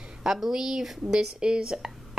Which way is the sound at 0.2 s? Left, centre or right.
Centre.